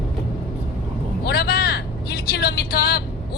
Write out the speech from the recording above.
한번 오라방 1km 앞.